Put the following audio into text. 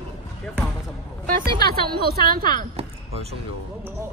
幾多犯？85號。白色85號三犯。我鬆咗喎。